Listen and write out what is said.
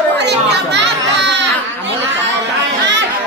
Mole chamaca.